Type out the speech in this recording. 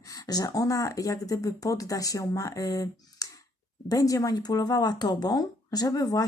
Że ona jak gdyby podda się, będzie manipulowała tobą, żeby właśnie